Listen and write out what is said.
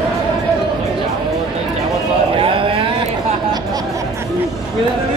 Estoy chavo todavía, güey.